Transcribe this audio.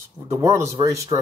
The world is very stressful.